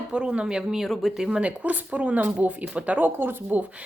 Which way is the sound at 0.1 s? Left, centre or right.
Centre.